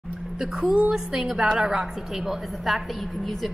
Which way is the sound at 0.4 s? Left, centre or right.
Centre.